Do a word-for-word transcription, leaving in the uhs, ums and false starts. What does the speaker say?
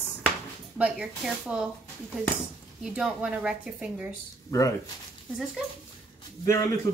But you're careful because you don't want to wreck your fingers. Right. Is this good? They're a little